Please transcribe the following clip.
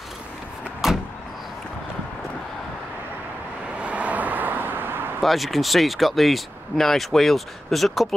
But as you can see, it's got these nice wheels. There's a couple